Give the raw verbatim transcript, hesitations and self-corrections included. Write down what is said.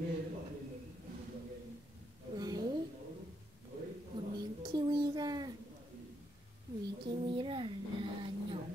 Lấy một miếng kiwi ra, một miếng kiwi rất là, là nhỏ.